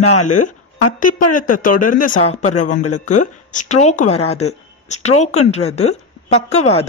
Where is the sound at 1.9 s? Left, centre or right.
Left.